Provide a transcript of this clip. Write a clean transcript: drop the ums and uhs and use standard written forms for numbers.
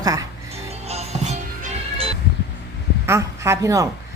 ค่ะ อ่ะค่ะพี่น้อง